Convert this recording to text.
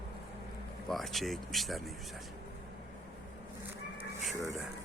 Bahçeye ekmişler ne güzel. Şöyle.